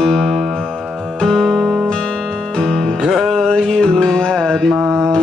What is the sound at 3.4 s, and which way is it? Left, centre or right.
Mantra, left.